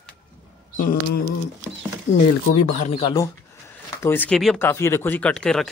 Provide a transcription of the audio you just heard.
Mail को भी बाहर निकालूं तो इसके भी अब काफ़ी है, देखो जी कट के रखे।